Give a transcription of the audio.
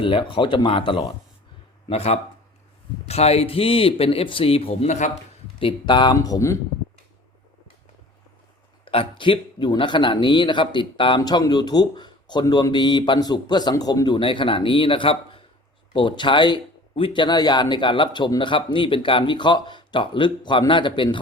แล้วเขาจะมาตลอด นะครับ ใครที่เป็น FC ผมนะครับ ติดตามผม อัดคลิปอยู่ณขณะนี้นะครับ ติดตามช่อง YouTube คนดวงดีปันสุขเพื่อสังคมอยู่ในขณะนี้นะครับ โปรดใช้วิจารณญาณในการรับชมนะครับ นี่เป็นการวิเคราะห์เจาะลึกความน่าจะเป็น